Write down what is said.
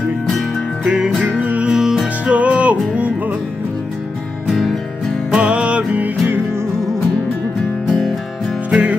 Can do so much. Are you still?